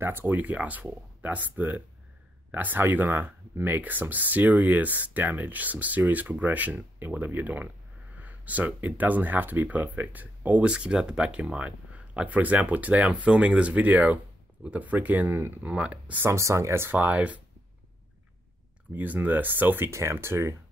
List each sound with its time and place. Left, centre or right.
0.0 s speech: right
10.7 s speech: centre; by 15.7 s right
15.7 s speech: right
16.3 s speech: right
16.9 s speech: right
18.9 s speech: right
19.9 s speech: right